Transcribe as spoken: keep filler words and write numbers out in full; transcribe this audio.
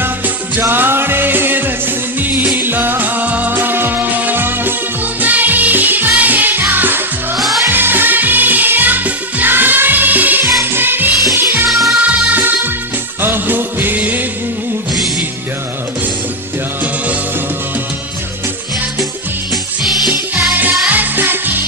જાણે રસની લાલ. અહો એવું વિદ્યા ઉદ્યાન. શ્રી સરસ્વતી.